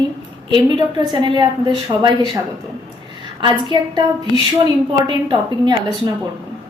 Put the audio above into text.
MD doctor চ্যানেলে আপনাদের সবাইকে স্বাগত। আজকে একটা ভীষণ ইম্পর্টেন্ট টপিক নিয়ে আলোচনা করব।